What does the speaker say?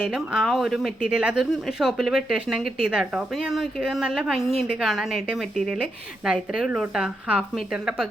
ആ ഒരു മെറ്റീരിയൽ അതൊരു ഷോപ്പിൽ വെട്ടേഷണം കിട്ടിയതാട്ടോ. അപ്പോൾ ഞാൻ നോക്കി, നല്ല ഭംഗിയുണ്ട് കാണാനായിട്ട് മെറ്റീരിയൽ. ഇതാ ഇത്രയേ ഉള്ളൂ കേട്ടോ. ഹാഫ് മീറ്ററിന്റെ.